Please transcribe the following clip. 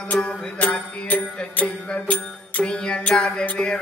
காட்சியற்ற செய்வது நீ அல்லாத வேறு.